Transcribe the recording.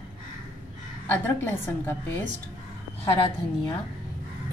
अदरक लहसुन का पेस्ट, हरा धनिया।